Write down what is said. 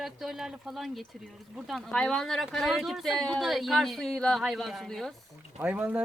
Traktörlerle falan getiriyoruz. Buradan alıyoruz. Hayvanlara kar eritip Daha doğrusu bu da de kar yeni suyuyla hayvan yani. suluyoruz. Hayvanlar.